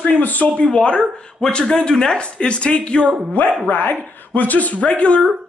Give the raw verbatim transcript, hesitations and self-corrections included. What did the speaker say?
Screen with soapy water. What you're gonna do next is take your wet rag with just regular